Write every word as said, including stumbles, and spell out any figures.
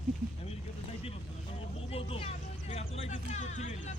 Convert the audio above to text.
আমেরিকাতে যাইতে পারতো না, কারণ ওর বউ বলতো যে এত রাইতে তুই কোথেকে এলি?